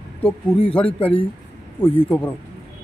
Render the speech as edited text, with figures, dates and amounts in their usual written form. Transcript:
तो पूरी साढ़ी पैली होई गेई कवर।